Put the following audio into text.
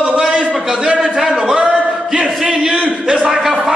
Other ways, because every time the Word gets in you, it's like a